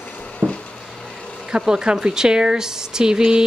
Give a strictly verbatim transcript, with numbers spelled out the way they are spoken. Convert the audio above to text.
A couple of comfy chairs, T V.